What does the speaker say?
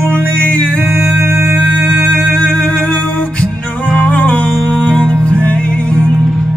Only you can know the pain.